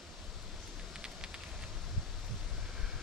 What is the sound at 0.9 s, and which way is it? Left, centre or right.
Vehicle, right.